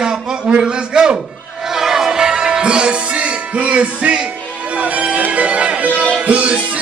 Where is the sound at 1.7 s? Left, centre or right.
Centre.